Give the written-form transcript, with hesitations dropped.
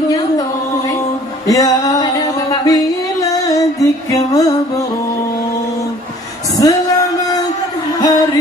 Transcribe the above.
Untuk kue Ya kepada Bapak. Miladik mabruk. Selamat hari.